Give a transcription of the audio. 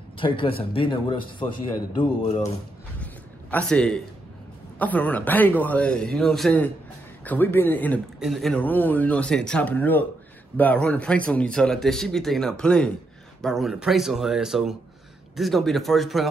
Take her some business, what else the fuck she had to do or whatever. I said, I'm finna run a bang on her ass, you know what I'm saying? Cause we been in the room, you know what I'm saying, chopping it up about running pranks on each other like that. She be thinking I'm playing about running pranks on her ass. So this is gonna be the first prank.